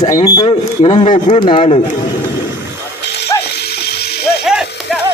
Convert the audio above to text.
5, Ilanthoppu 4.